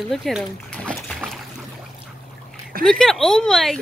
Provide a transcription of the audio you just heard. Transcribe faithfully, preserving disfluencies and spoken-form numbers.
Look at him. Look at, oh my.